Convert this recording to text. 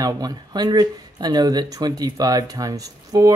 Now 100. I know that 25 times 4.